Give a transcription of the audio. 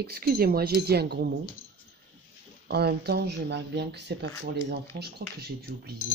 Excusez-moi, j'ai dit un gros mot. En même temps, je marque bien que c'est pas pour les enfants. Je crois que j'ai dû oublier.